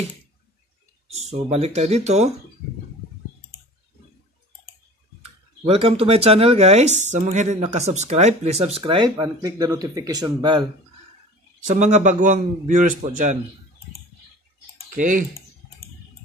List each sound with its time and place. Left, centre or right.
1.5 s speech: right
5.7 s speech: right
11.6 s a man's voice: right
15.0 s a man's voice: right